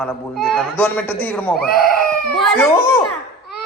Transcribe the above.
मला बोलून देतात. 2 मिनिटं ती इकडे मोबाईल. बोला. पिऊ.